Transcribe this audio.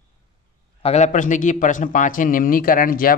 अगला प्रश्न देखिए, प्रश्न 5 है, निम्नीकरण जैव